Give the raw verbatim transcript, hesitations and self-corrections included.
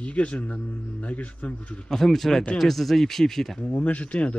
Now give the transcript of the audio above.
一个是哪哪一个是分不出的？啊，分不出来的，就是这一批一批的。我们是这样的。